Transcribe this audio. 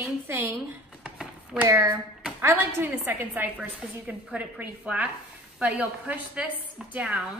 Same thing where I like doing the second side first because you can put it pretty flat, but you'll push this down.